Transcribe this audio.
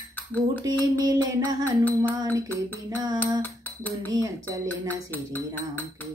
बूटी मिले न हनुमान के बिना, दुनिया चले न श्री राम के।